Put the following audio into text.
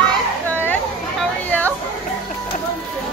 Good. How are you?